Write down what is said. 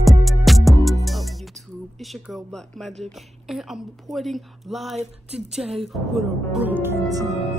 What's up, YouTube? It's your girl Black Magic, and I'm reporting live today with a broken TV.